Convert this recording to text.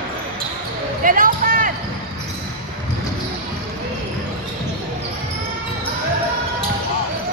Get open!